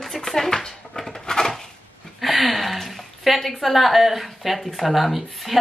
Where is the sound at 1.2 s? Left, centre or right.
Left.